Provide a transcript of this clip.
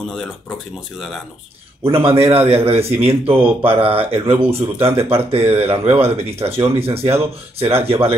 Uno de los próximos ciudadanos. Una manera de agradecimiento para el nuevo Usulután de parte de la nueva administración, licenciado, será llevarle